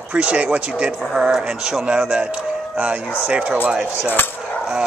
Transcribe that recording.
Appreciate what you did for her, and she'll know that you saved her life. So.